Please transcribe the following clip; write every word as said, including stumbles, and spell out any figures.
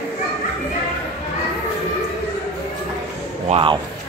Wow.